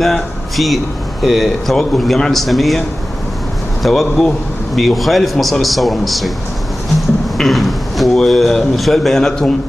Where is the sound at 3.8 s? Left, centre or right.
Centre.